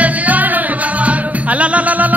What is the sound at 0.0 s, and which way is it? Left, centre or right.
Music, right.